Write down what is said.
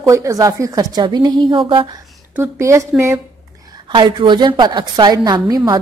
कोई इजाफी खर्चा भी नहीं होगा। टूथपेस्ट में हाइड्रोजन परऑक्साइड नामी।